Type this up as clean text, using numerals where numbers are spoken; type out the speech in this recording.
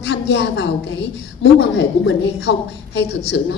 Tham gia vào cái mối quan hệ của mình hay không, hay thực sự nó.